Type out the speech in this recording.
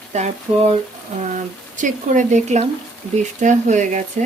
তারপর চেক করে দেখলাম বিফটা হয়ে গেছে।